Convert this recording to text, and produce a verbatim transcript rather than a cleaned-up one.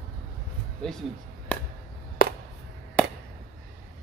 Deze niet.